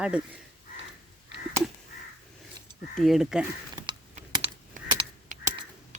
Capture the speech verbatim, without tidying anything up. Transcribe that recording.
ആട് വെട്ടിയെടുക്കാൻ.